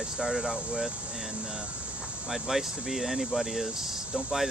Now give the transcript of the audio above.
I started out with, and my advice to be to anybody is don't buy